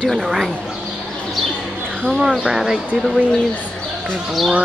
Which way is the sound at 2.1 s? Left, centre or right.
Centre.